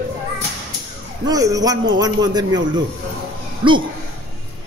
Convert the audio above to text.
No, one more, and then me I will do. Look.